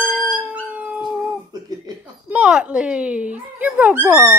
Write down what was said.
Motley, you're rah.